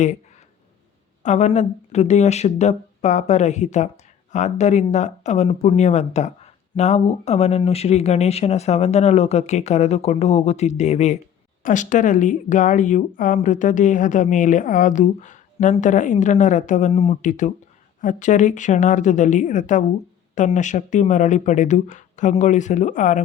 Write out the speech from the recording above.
ಅವನ ಹೃದಯ ಶುದ್ಧ, ಪಾಪರಹಿತ. ಆದ್ದರಿಂದ ಅವನು ಪುಣ್ಯವಂತ. ನಾವು ಅವನನ್ನು ಶ್ರೀ ಗಣೇಶನ ಸ್ಯಂದನ ಲೋಕಕ್ಕೆ ಕರೆದುಕೊಂಡು ಹೋಗುತ್ತಿದ್ದೇವೆ. ಅಷ್ಟರಲ್ಲಿ ಗಾಳಿಯು ಆ ಮೃತದೇಹದ ಮೇಲೆ ಹಾದು ನಂತರ ಇಂದ್ರನ ರಥವನ್ನು ಮುಟ್ಟಿತು. ಅಚ್ಚರಿ, ಕ್ಷಣಾರ್ಧದಲ್ಲಿ ರಥವು ತನ್ನ ಶಕ್ತಿ ಮರಳಿ ಪಡೆದು ಕಂಗೊಳಿಸಲು ಆರಂಭಿಸಿತು.